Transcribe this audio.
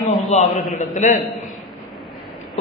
அவர்களிடத்தில்.